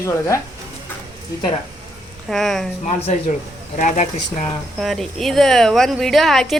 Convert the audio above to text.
ಒಳಗೆ ಈ ಥರ. ಸ್ಮಾಲ್ ಸೈಜ್ ಒಳಗೆ ರಾಧಾಕೃಷ್ಣ. ಹಾಂ ರೀ, ಇದು ಒಂದು ವಿಡಿಯೋ ಹಾಕಿ.